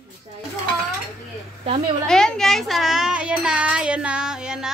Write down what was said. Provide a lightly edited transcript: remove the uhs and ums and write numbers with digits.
Dami, wala. Ayan guys, ah. Ayan na, ayan na, ayan na.